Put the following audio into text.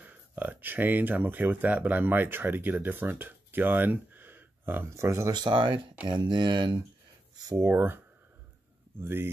change. I'm okay with that, but I might try to get a different gun for his other side. And then for the